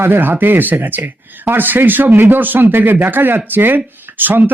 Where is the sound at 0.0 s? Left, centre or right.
Right.